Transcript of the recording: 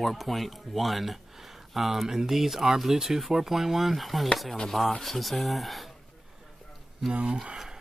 4.1. And these are Bluetooth 4.1. What does it say on the box? Does it say that? No.